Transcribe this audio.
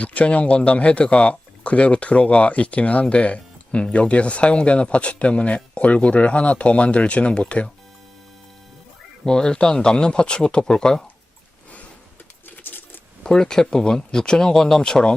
육전형 건담 헤드가 그대로 들어가 있기는 한데 여기에서 사용되는 parts 때문에 얼굴을 하나 더 만들지는 못해요. 뭐 일단 남는 parts부터 볼까요? Polycap 부분, 육전형 건담처럼.